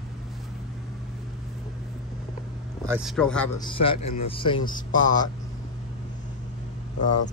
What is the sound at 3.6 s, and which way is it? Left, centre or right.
Speech, centre.